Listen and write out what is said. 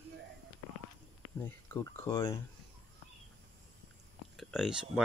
នេះគូតខយក្អីស្បែ។